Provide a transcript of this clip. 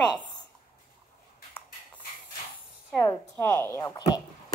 Okay.